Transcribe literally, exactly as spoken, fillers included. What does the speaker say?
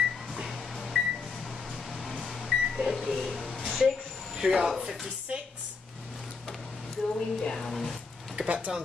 Fifty-six. Here we are at fifty-six. Going down. Go back down.